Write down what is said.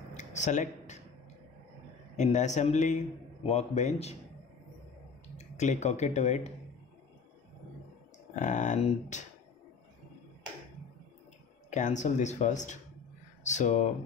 Select in the assembly workbench, click OK to it and cancel this first. So